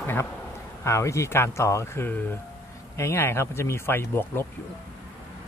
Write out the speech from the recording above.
นะครับ วิธีการต่อก็คือ ง่ายๆครับมันจะมีไฟบวกลบอยู่